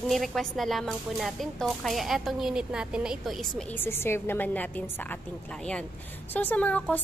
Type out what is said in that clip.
Ni-request na lamang po natin to, kaya etong unit natin na ito is maisi-serve naman natin sa ating client. So sa mga